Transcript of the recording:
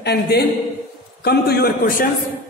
And then come to your questions.